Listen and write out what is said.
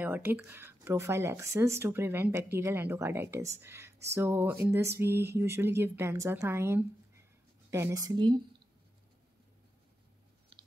Antibiotic prophylaxis to prevent bacterial endocarditis. So in this we usually give benzathine penicillin.